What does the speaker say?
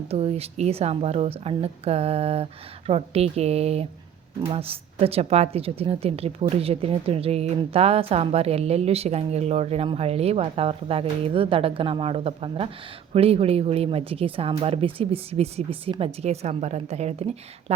ಅಂತೂ ಇಷ್ಟು ಈ ಸಾಂಬಾರು ಅನ್ನಕ್ಕೆ, ರೊಟ್ಟಿಗೆ, ಮಸ್ತ್ ಚಪಾತಿ ಜೊತೆನೂ ತಿನ್ನಿರಿ, ಪೂರಿ ಜೊತೆನೂ ತಿನ್ನಿರಿ. ಇಂಥ ಸಾಂಬಾರು ಎಲ್ಲೆಲ್ಲೂ ಸಿಗಂಗಿಲ್ಲ ನೋಡಿರಿ. ನಮ್ಮ ಹಳ್ಳಿ ವಾತಾವರಣದಾಗ ಇದು ದಡಗ್ಗನ ಮಾಡೋದಪ್ಪ ಅಂದ್ರೆ ಹುಳಿ ಹುಳಿ ಹುಳಿ ಮಜ್ಜಿಗೆ ಸಾಂಬಾರು, ಬಿಸಿ ಬಿಸಿ ಬಿಸಿ ಬಿಸಿ ಮಜ್ಜಿಗೆ ಸಾಂಬಾರು ಅಂತ ಹೇಳ್ತೀನಿ.